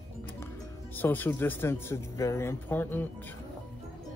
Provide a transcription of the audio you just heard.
Social distance is very important.